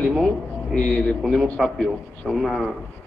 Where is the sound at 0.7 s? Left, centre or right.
Centre.